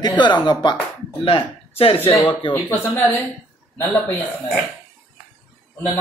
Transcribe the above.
திட்டுவார் அவங்க அப்பா. இல்ல சரி சரி ஓகே ஓகே. இப்ப சொன்னாரு நல்ல பையன் சொன்னாரு. உன்னை.